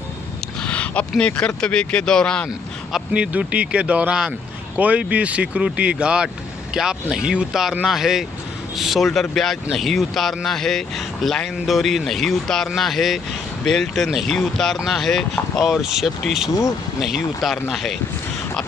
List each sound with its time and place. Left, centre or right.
0.6 s a sound: centre
1.6 s speech: centre
3.1 s speech: centre
15.6 s speech: centre